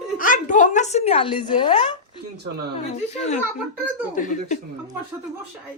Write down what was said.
আর ঢং আছে নি আলি যে। চিনছো না? কখনো দেখছো না? আমার সাথে বসাই।